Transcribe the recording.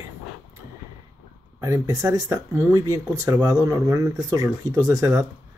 Para empezar, está muy bien conservado. Normalmente estos relojitos de esa edad